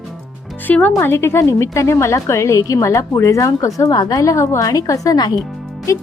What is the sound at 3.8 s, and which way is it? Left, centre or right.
A woman's voice, left.